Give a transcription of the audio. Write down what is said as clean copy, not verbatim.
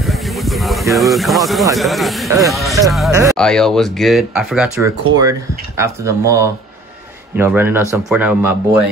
Dude, come on, come on. All right, you all, what's good? I forgot to record after the mall. Running up some Fortnite with my boy.